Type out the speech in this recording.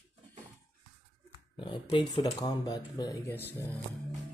I played for the combat, but I guess.